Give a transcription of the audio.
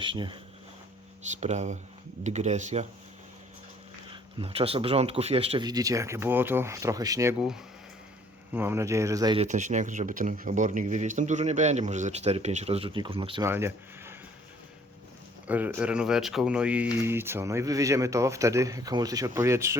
Właśnie sprawa, dygresja. No, czas obrządków jeszcze, widzicie, jakie błoto, trochę śniegu. Mam nadzieję, że zejdzie ten śnieg, żeby ten obornik wywieźć. Tam dużo nie będzie, może ze 4-5 rozrzutników maksymalnie. Renóweczką, no i co? No i wywieziemy to wtedy, jak hamulce się odpowietrzy.